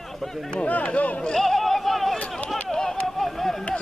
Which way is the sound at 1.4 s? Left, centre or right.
Centre.